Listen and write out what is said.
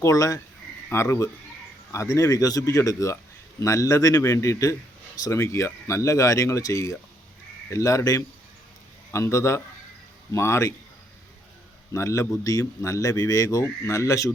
ഉള്ള അറിവ് അതിനെ വികസിപ്പിച്ചെടുക്കുക, നല്ലതിന് വേണ്ടിയിട്ട് ശ്രമിക്കുക, നല്ല കാര്യങ്ങൾ ചെയ്യുക. എല്ലാവരുടെയും അന്ധത മാറി നല്ല ബുദ്ധിയും നല്ല വിവേകവും നല്ല.